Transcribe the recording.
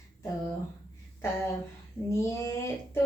তো তা নিয়ে তো।